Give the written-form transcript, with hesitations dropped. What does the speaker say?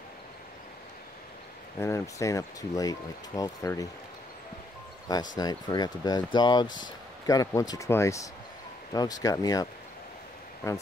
I ended up staying up too late, like 12:30 last night before I got to bed. Dogs got up once or twice. Dogs got me up around